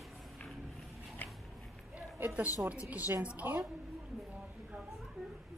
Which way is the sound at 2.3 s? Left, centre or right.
Right.